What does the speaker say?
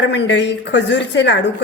मंडळी, खजूरचे लाडू.